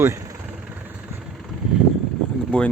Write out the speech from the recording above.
Отбой.